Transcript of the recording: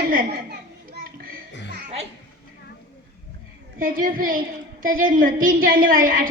सावित्रीबाई फुलेचा जन्म 3 जानेवारी.